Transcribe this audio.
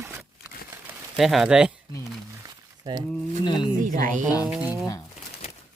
ใส่หาใส่ นี่นี่ ใส่ หนึ่ง สอง สาม สี่ ห้า